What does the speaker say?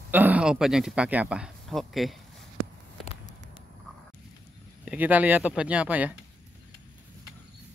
Obat yang dipakai apa. Oke. Ya, kita lihat obatnya apa ya.